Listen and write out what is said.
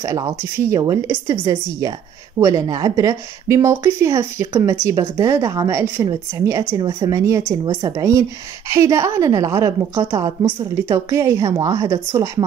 العاطفية والاستفزازية. ولنا عبرة بموقفها في قمة بغداد عام 1978 حين أعلن العرب مقاطعة مصر لتوقيعها معاهدة صلح مع.